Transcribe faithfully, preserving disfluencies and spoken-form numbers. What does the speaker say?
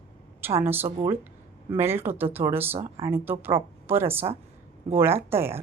छान असं गूळ मेल्ट होतं थोडंसं आणि तो प्रॉपर असा गोळा तयार.